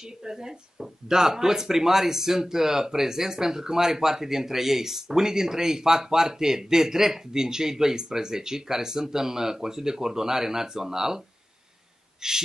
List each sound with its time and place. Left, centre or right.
0.2 s speech: centre
12.2 s speech: centre